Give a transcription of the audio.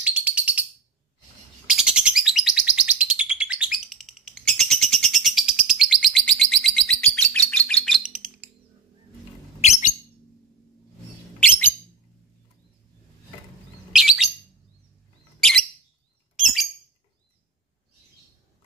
(no speech)